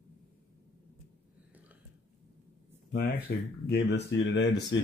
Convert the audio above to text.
I actually gave this to you today to see